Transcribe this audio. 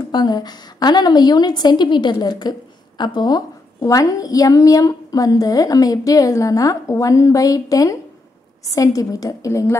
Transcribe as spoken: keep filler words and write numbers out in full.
இருப்பாங்க. ஆனால் நம்ம யூனிட் சென்டிமீட்டரில் இருக்குது. அப்போது ஒன் எம்எம் வந்து நம்ம எப்படி எழுதலாம்னா one by ten centimetre இல்லைங்களா?